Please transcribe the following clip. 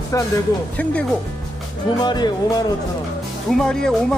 국산 대구. 생대구. 두 마리에 55,000원. 두 마리에 5만.